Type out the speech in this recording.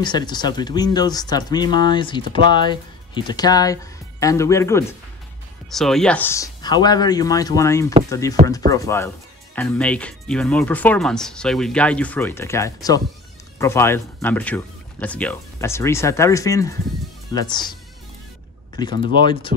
Set it to start with Windows, start minimize, hit apply, hit OK, and we are good. So yes, however, you might want to input a different profile and make even more performance. So I will guide you through it, okay? So profile number 2, let's go. Let's reset everything. Let's click on the void to